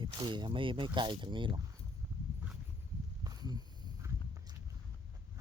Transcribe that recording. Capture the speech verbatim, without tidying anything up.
นี่ไม่ไม่ไกลจากนี้หรอก